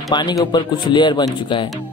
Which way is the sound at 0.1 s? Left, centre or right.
Centre.